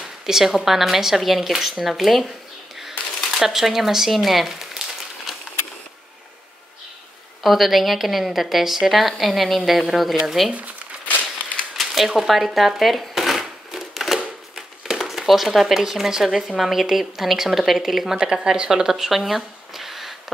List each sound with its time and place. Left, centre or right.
0.3 s a woman's voice: centre
3.3 s a woman's voice: centre
7.4 s a woman's voice: centre
11.1 s a sound: left
11.7 s speech: centre
13.9 s a sound: centre
15.0 s a woman's voice: centre
18.1 s speech: centre